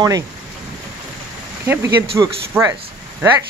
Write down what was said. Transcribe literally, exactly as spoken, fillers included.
Morning. Can't begin to express. That